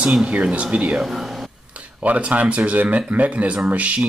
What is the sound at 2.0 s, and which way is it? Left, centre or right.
Speech, right.